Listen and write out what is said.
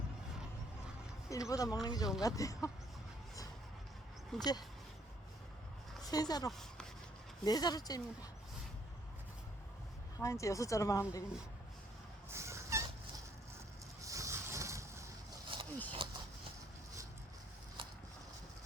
일보다 먹는 게 좋은 것 같아요. 이제 세 자루, 네 자루째입니다. 아, 이제 여섯 자루만 하면 되겠네.